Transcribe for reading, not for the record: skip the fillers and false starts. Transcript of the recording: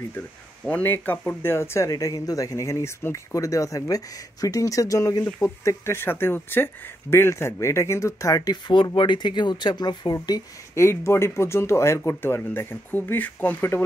ভিতরে অনেক কাপড় দেওয়া আছে। আর এটা কিন্তু দেখেন এখানে স্মোকি করে দেওয়া থাকবে। ফিটিংসের জন্য কিন্তু প্রত্যেকটার সাথে হচ্ছে বেল্ট থাকবে। এটা কিন্তু 34 বডি থেকে হচ্ছে আপনার 48 বডি পর্যন্ত ওয়্যার করতে পারবেন। দেখেন খুবই কমফোর্টেবল।